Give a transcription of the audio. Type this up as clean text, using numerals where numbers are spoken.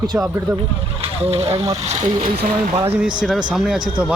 কিছু আপডেট দেবো। তো একমাত্র এই সময় আমি বালাজি মিউজিক সেটাপের সামনে আছে। তো।